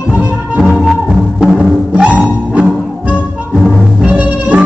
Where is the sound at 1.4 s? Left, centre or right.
Centre.